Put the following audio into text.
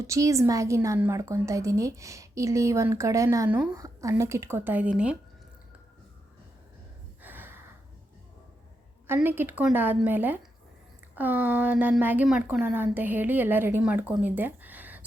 Cheese Maggi ನಾನು ಮಾಡ್ಕೊತಾ ಇದ್ದೀನಿ. ಇಲ್ಲಿ ಒಂದು ಕಡೆ ನಾನು ಅನ್ನಕ್ಕೆ ಇಟ್ಕೋತಾ ಇದ್ದೀನಿ. ಅನ್ನಕ್ಕೆ ಇಟ್ಕೊಂಡಾದಮೇಲೆ ನಾನು ಮ್ಯಾಗಿ ಮಾಡ್ಕೊಳೋಣ ಅಂತ ಹೇಳಿ ಎಲ್ಲ ರೆಡಿ ಮಾಡ್ಕೊಂಡಿದ್ದೆ.